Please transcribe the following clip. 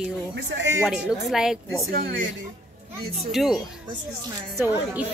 You what it looks like, what we do. So if